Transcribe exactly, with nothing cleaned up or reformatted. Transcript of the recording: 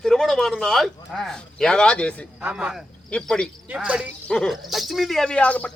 திருமணமான நாள் ஏகாதேசி. ஆமா. இப்படி இப்படி லட்சுமி தேவியாகப்பட்ட.